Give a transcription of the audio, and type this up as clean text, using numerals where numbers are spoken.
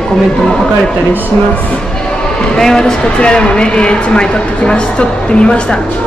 コメントも書かれたりします。私こちらでもね、1枚撮ってみました。